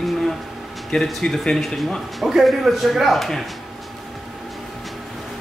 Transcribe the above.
Get it to the finish that you want. Okay, dude, let's check it out. Chance.